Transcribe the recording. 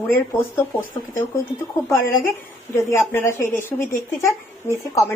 পোস্ত পোস্ত খেতেও কিন্তু খুব ভালো লাগে। যদি আপনারা সেই রেসিপি দেখতে চান, নিচে কমেন্ট।